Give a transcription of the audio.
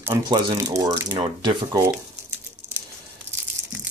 Unpleasant or, you know, difficult.